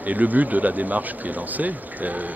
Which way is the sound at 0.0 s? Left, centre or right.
Right.